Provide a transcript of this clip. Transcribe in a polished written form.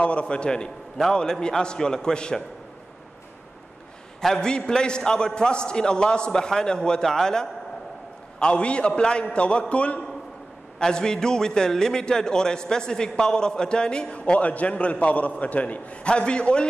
Power of attorney. Now let me ask you all a question. Have we placed our trust in Allah subhanahu wa ta'ala? Are we applying tawakkul as we do with a limited or a specific power of attorney or a general power of attorney? Have we only